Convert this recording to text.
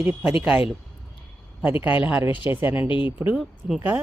ఇది 10 కాయలు హార్వెస్ట్ చేశానండి. ఇప్పుడు ఇంకా.